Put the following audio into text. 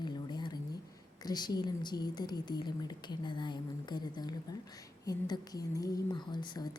അറിഞ്ഞ് കൃഷിയിലും ജീവിതരീതിയിലും എടുക്കേണ്ടതായ മുൻകരുതലുകൾ എന്തൊക്കെയെന്ന് ഈ മഹോത്സവത്തിൽ.